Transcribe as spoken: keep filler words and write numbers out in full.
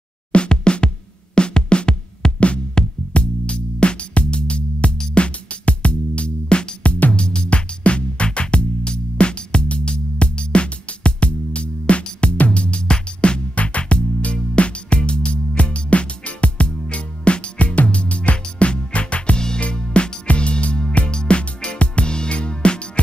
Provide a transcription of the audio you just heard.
(no speech)